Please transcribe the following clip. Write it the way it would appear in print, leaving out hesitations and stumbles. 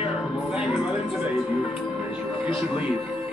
You should leave.